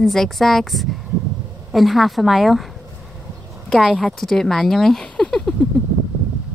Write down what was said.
Zigzags in half a mile. Guy had to do it manually.